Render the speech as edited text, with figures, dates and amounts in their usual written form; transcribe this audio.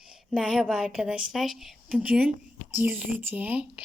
Merhaba arkadaşlar. Bugün gizlice